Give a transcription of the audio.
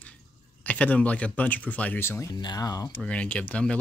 I fed them like a bunch of fruit flies recently. Now we're gonna give them their